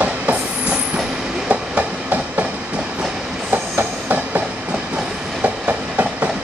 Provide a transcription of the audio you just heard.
(no speech)